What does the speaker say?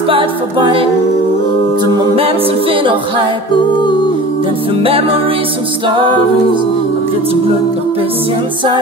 Bald vorbei und im Moment sind wir noch Hype. Denn für Memories und Stories haben wir zum Glück noch bisschen Zeit.